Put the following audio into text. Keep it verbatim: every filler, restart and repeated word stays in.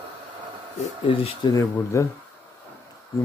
Erişte de burada.